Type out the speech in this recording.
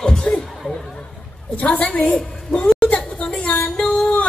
ไอ้ชาวแสนหวีมึงรู้จักกูตอนนี้ยาโน่